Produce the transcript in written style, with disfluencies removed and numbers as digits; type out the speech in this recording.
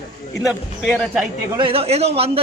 இந்த பேர சைத்தியங்களோ ஏதோ ஏதோ வந்த.